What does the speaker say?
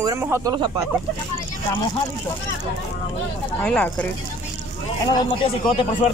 Hubiera mojado todos los zapatos. Está mojadito. Ay, la Cris. No tiene cicote, por suerte.